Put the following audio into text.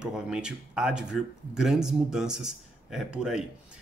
Provavelmente há de vir grandes mudanças por aí.